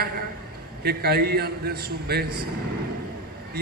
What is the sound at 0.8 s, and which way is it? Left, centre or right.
A man's voice, right.